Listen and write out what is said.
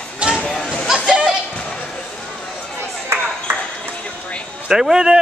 Stay with it.